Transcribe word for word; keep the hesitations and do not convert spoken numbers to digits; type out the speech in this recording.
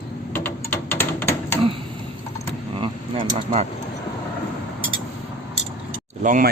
แน่นมากๆ ลองใหม่